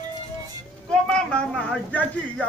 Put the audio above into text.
Kó má máa jẹ́ kí ìyá.